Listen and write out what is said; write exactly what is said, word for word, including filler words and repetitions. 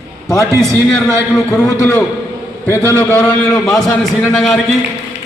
Party senior నాయకులు, కురువృద్ధులు, పెద్దలు, గౌరవనీయులు మాసాని సీనన్న గారికి.